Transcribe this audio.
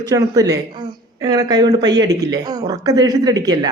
ഉണർത്തില്ലേ? എങ്ങനെ കൈ കൊണ്ട് പയ്യെ അടിക്കില്ലേ? ഉറക്ക ദേഷ്യത്തിൽ അടിക്കല്ല.